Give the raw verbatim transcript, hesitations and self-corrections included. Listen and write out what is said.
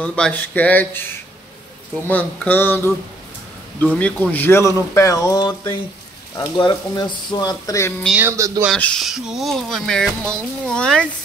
Basquete, tô mancando, dormi com gelo no pé ontem. Agora começou uma tremenda de uma chuva, meu irmão. Nossa.